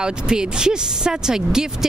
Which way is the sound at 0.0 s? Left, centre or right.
Centre.